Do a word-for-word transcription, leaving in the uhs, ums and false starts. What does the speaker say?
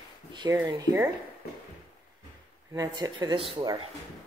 Here and here. And that's it for this floor.